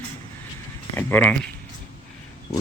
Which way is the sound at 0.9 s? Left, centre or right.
Centre.